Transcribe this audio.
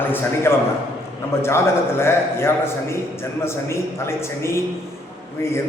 நாளைக்கு சனிக்கிழமை. நம்ம ஜாதகத்தில் ஏழரை சனி, ஜென்ம சனி, தலைச்சனி, இவை.